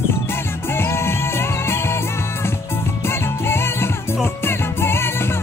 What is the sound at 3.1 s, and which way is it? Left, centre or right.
Music, left.